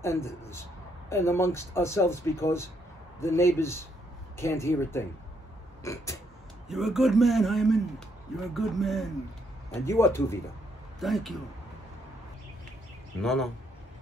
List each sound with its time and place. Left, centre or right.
0.0 s a man's voice: centre
13.2 s a man's voice: centre